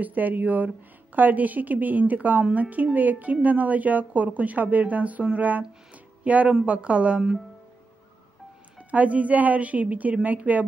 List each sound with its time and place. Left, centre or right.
0.0 s a woman's voice: right
6.2 s a woman's voice: right
8.7 s a woman's voice: right